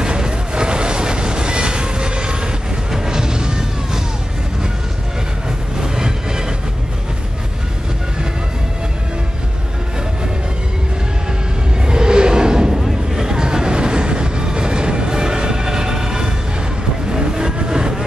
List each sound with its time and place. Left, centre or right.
0.0 s train: right
2.9 s music: right
5.8 s music: right
11.8 s a sound: right
13.1 s vehicle: right